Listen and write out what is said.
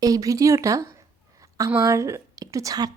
এই ভিডিওটা আমার একটু ছাড়তে।